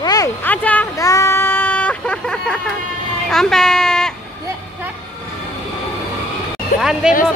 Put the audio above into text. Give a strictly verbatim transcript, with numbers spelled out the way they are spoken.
Hei, ada dah. Sampai. Ganti.